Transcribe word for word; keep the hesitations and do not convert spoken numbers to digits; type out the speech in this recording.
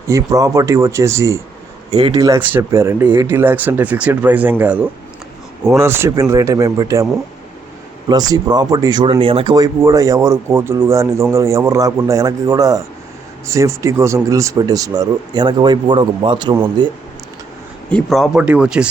ఈ ప్రాపర్టీ వచ్చేసి ఎయిటీ ల్యాక్స్ చెప్పారండి. ఎయిటీ ల్యాక్స్ అంటే ఫిక్స్డ్ ప్రైస్ ఏం కాదు, ఓనర్స్ చెప్పిన రేటే మేము పెట్టాము. ప్లస్ ఈ ప్రాపర్టీ చూడండి, వెనక వైపు కూడా ఎవరు కోతులు కానీ దొంగలు ఎవరు రాకుండా వెనక కూడా సేఫ్టీ కోసం గ్రిల్స్ పెట్టేస్తున్నారు. వెనక వైపు కూడా ఒక బాత్రూమ్ ఉంది. ఈ ప్రాపర్టీ వచ్చేసి.